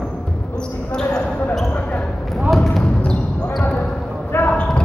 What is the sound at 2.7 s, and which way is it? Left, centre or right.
Basketball bounce, centre.